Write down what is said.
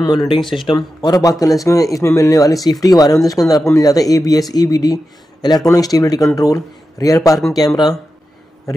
Monitoring system. और अब बात करें इसमें मिलने वाली सेफ्टी के बारे में, तो इसके अंदर आपको मिल जाता है ABS, EBD, electronic stability control, rear parking camera,